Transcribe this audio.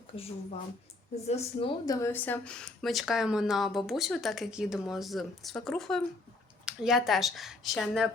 Кажу вам. Заснув, дивився. Ми чекаємо на бабусю, так як їдемо з свекрухою. Я теж ще не